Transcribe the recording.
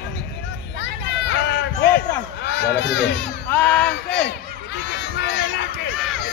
Otra. Va la primera. Ángel.